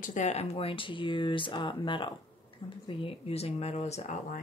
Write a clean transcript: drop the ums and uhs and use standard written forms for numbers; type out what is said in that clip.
To that, I'm going to use metal. I'm going to be using metal as the outline.